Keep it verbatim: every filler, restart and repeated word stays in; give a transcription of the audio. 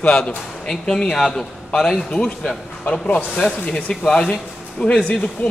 É encaminhado para a indústria, para o processo de reciclagem, e o resíduo comum.